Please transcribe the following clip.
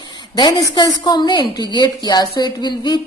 Then इसको हमने integrate किया, so it will be.